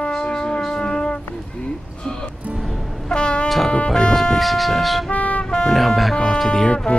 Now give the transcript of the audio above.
Taco party was a big success. We're now back off to the airport.